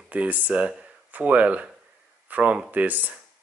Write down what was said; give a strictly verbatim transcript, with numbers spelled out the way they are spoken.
This uh, fuel from this.